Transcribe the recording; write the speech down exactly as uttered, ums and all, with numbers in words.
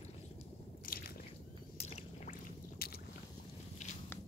(no speech)